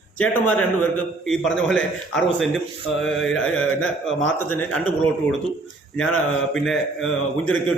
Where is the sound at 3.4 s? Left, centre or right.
Left.